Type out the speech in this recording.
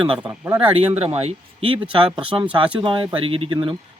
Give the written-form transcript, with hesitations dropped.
നടത്തണം. വളരെ അടിയന്തരമായി ഈ പ്രശ്നം ശാശ്വതമായി പരിഹരിക്കുന്നതിനും.